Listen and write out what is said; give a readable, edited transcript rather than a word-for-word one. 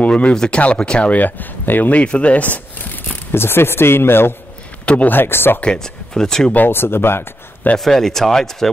We'll remove the caliper carrier. Now you'll need for this is a 15mm double hex socket for the two bolts at the back. They're fairly tight, so